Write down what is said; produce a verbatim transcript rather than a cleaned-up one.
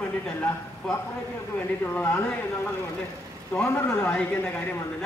വേണ്ടിയിട്ടല്ല, കോർപ്പറേറ്റുകൾക്ക് വേണ്ടിയിട്ടുള്ളതാണ് എന്നുള്ളത് കൊണ്ട് തോമറിനത് വായിക്കേണ്ട കാര്യം വന്നില്ല.